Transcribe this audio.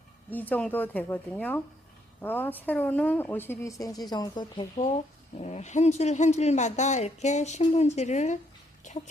이 정도 되거든요. 세로는 52cm 정도 되고 한 줄 한 줄마다 이렇게 신문지를.